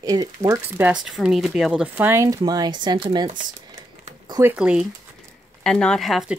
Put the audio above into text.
It works best for me to be able to find my sentiments quickly and not have to